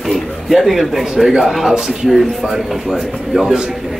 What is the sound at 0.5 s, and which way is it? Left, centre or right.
Speech, centre.